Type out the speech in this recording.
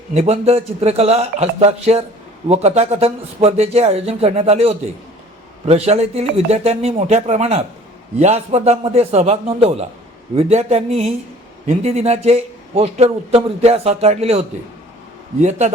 निबंध, चित्रकला, हस्ताक्षर व कथाकथन स्पर्धेचे आयोजन करण्यात आले होते. प्रशालेतील विद्यार्थ्यांनी मोठ्या प्रमाणात या स्पर्धांमध्ये सहभाग नोंदवला. विद्यार्थ्यांनीही हिंदी दिनाचे पोस्टर उत्तमरित्या साकारलेले होते. इयत्ता.